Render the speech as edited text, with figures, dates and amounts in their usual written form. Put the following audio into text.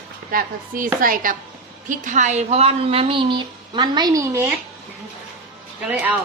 รากผักชีใส่กับพริกไทย เพราะว่ามันไม่มีเม็ด ก็เลยเอา